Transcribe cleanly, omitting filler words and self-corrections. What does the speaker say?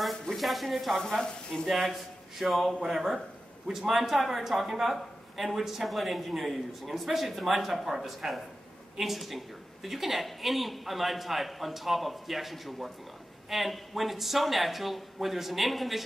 Which action you're talking about, index, show, whatever, which MIME type are you talking about, and which template engine are you using. And especially the MIME type part that's kind of interesting here, that you can add any MIME type on top of the actions you're working on. And when it's so natural, when there's a naming convention